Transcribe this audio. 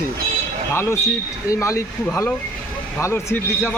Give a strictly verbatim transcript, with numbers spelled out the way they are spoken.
ভালো সিট, এই মালিক খুব ভালো, ভালো সিট দিচ্ছে।